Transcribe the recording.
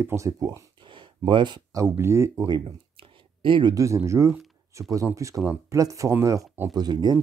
Pensé pour. Bref, à oublier, horrible. Et le deuxième jeu se présente plus comme un platformer en puzzle game.